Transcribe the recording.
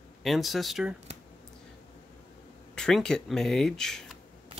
Ancestor, Trinket Mage.